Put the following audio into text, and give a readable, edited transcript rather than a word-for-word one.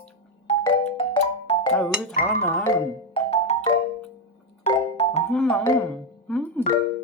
나 요리 잘하네. 맛있네.